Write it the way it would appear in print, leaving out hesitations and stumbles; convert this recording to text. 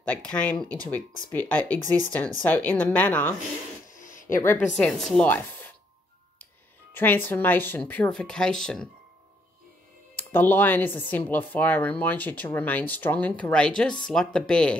that came into existence. So in the Mannah, it represents life, transformation, purification. The lion is a symbol of fire, reminds you to remain strong and courageous, like the bear.